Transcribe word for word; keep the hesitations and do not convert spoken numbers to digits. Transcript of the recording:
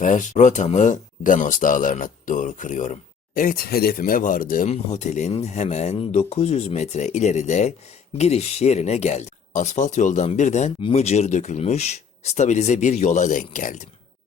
Rotamı Ganos Dağları'na doğru kırıyorum. Evet, hedefime vardım. Otelin hemen dokuz yüz metre ileride giriş yerine geldim. Asfalt yoldan birden mıcır dökülmüş, stabilize bir yola denk geldim.